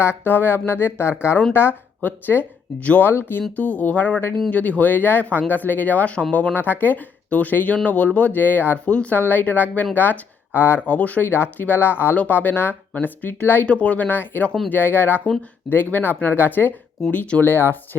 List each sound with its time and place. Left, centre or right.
0.0 s speech: left
8.9 s speech: centre
9.1 s speech: left
10.8 s speech: left
12.1 s speech: left
13.7 s speech: left
17.1 s speech: left
17.4 s speech: left